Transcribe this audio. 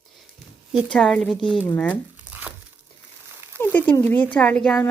Yeterli mi değil mi? Dediğim gibi yeterli gelmez.